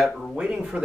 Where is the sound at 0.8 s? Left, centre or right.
Centre.